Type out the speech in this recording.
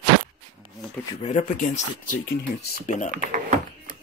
I'm going to put you right up against it so you can hear it spin up.